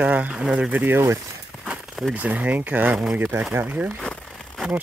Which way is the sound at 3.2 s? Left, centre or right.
Right.